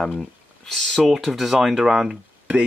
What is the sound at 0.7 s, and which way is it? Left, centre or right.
Speech, centre.